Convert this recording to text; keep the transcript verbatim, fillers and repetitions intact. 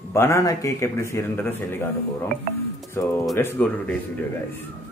Banana cake எப்படி செய்யறன்றதை சொல்லி காட்ட போகிறோம். So let's go to today's video guys.